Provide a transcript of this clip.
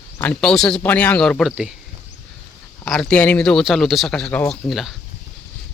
आणि पावसाचं पाणी अंगावर पडते. आरती आणि मी दोघं चालू होतो सकाळ सकाळ वॉकिंगला.